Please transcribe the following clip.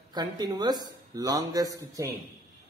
Continuous longest chain.